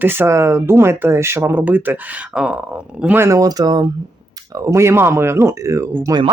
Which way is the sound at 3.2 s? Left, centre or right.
Right.